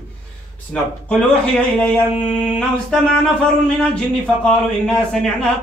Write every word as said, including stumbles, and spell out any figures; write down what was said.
بسم الله. قل أوحي إلي أنه استمع نفر من الجن فقالوا إنا سمعنا.